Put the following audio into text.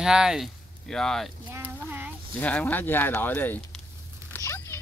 Hai. Rồi. Dạ, có hai. Chị hai không hát, chị hai đội đi.